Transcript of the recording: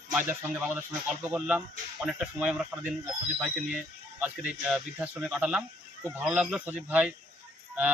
মায়েদের সঙ্গে বাবাদের সঙ্গে গল্প করলাম। অনেকটা সময় আমরা সারাদিন সজীব ভাইকে নিয়ে আজকের এই বৃদ্ধাশ্রমে কাটালাম। খুব ভালো লাগলো। সজীব ভাই।